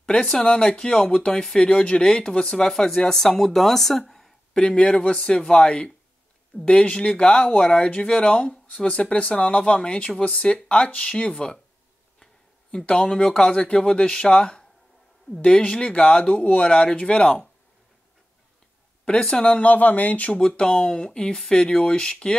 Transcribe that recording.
Pressionando aqui, ó, o botão inferior direito, você vai fazer essa mudança. Primeiro você vai desligar o horário de verão. Se você pressionar novamente, você ativa. Então, no meu caso aqui, eu vou deixar desligado o horário de verão. Pressionando novamente o botão inferior esquerdo,